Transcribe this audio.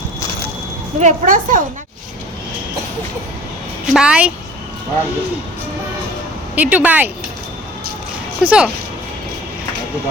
నువ్వు ఎప్పుడు వస్తావు? బాయ్. ఇటు బాయ్. కూసో.